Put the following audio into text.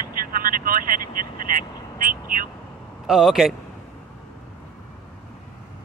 I'm going to go ahead and disconnect. Thank you. Oh, okay.